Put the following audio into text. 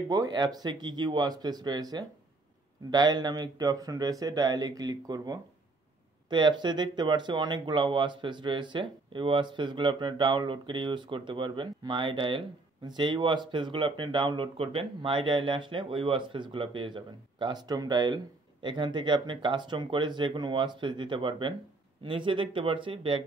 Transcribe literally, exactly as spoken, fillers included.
দেখবো অ্যাপসে কী কী watch face রয়েছে। ডায়াল নামে একটি অপশন রয়েছে, ডায়ালে ক্লিক করব। তো অ্যাপসে দেখতে পাচ্ছি অনেকগুলো ওয়াচ ফেস রয়েছে। এই ওয়াচ ফেসগুলো আপনার ডাউনলোড করে ইউজ করতে পারবেন। মাই ডায়াল, যেই ওয়াচ ফেসগুলো আপনি ডাউনলোড করবেন মাই ডায়ালে আসলে ওই ওয়াচ ফেসগুলো পেয়ে যাবেন। কাস্টম ডায়াল, এখান থেকে আপনি কাস্টম করে যে কোনো ওয়াচ ফেস দিতে পারবেন। নিচে দেখতে পাচ্ছি ব্যাক।